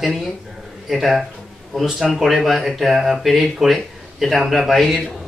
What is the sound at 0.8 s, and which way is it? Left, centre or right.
Speech, centre.